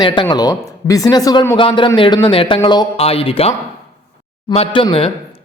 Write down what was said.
നേട്ടങ്ങളോ ബിസിനസ്സുകൾ മുഖാന്തരം നേടുന്ന നേട്ടങ്ങളോ ആയിരിക്കാം. മറ്റൊന്ന്,